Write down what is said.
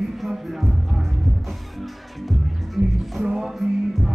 Wer ein. Ich stor.